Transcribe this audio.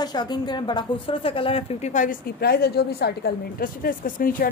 Shocking colour, बड़ा खूबसूरत सा कलर है। 55 इसकी प्राइस है। जो भी इस आर्टिकल में इंटरेस्टेड है इसका स्क्रीनशॉट।